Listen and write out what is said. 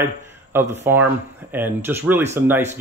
Of the farm, and just really some nice